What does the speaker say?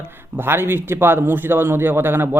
ভারী বৃষ্টিপাত মুর্শিদাবাদ, নদীয়ার কথা এখানে।